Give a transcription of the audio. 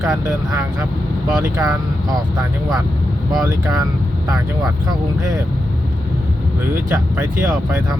การเดินทางครับ บริการออกต่างจังหวัด บริการต่างจังหวัดเข้ากรุงเทพ หรือจะไปเที่ยวไปทำ